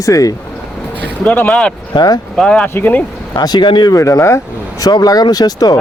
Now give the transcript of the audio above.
পুরাটা মাঠ? হ্যাঁ, প্রায় 80 কানি। 80 কানি হইব এটা না? সব লাগানো শেষ তো?